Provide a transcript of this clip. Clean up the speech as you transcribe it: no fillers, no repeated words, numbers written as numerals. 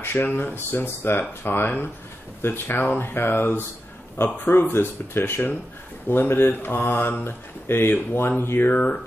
Action since that time. The town has approved this petition, limited on a 1-year.